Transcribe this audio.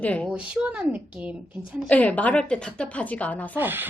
네. 시원한 느낌 괜찮으신가요? 네, 말할 때 답답하지가 않아서.